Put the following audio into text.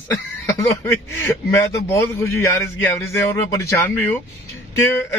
तो मैं तो बहुत खुश हूँ यार इसकी एवरेज से, और मैं परेशान भी हूँ कि।